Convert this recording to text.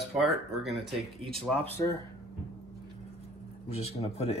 Part, we're gonna take each lobster. We're just gonna put it